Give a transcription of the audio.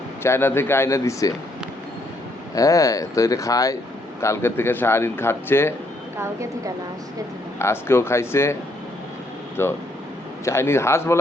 China থেকে আইনা দিছে। হ্যাঁ, তো এটা খায়, কালকে থেকে শাহরিন খাচ্ছে। কালকে থেকে না, আজকে থেকে। আজকেও খাইছে। তো চাইনিজ হাঁস বলা।